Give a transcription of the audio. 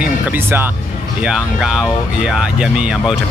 Muhimu kabisa ya ngao ya jamii ambayo.